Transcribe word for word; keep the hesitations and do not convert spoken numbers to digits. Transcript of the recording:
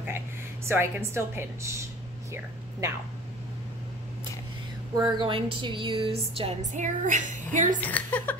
Okay, so I can still pinch here. Now, okay, we're going to use Jen's hair. Here's.